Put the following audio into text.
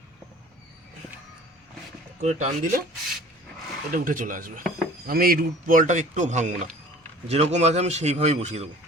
করে টান দিলে এটা উঠে চলে আসবে। আমি এই রুট বলটাকে একটুও ভাঙবো না, যেরকম আছে আমি সেইভাবেই বসিয়ে দেবো।